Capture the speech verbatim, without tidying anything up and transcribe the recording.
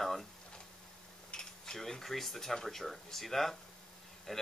To increase the temperature. You see that? And